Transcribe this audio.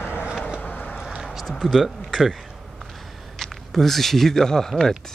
İşte bu da köy. Burası şehir. Aha evet.